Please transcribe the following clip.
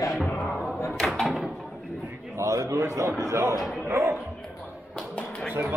Ale byłeś dobry, za. Przerwa.